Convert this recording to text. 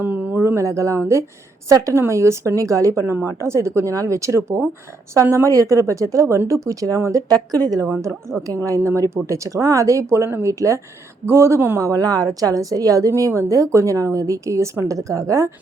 முழு மிளகெல்லாம் வந்து சட்டு நம்ம யூஸ் பண்ணி காலி பண்ண மாட்டோம். ஸோ இது கொஞ்ச நாள் வச்சுருப்போம். ஸோ அந்த மாதிரி இருக்கிற பட்சத்தில் வண்டு பூச்சிலாம் வந்து டக்குன்னு இதில் வந்துடும். ஓகேங்களா? இந்த மாதிரி போட்டு வச்சுக்கலாம். அதே போல் நம்ம வீட்டில் கோதுமை மாவெல்லாம் அரைச்சாலும் சரி, அதுவுமே வந்து கொஞ்ச நாள் வரைக்கும் யூஸ் பண்ணுறதுக்காக.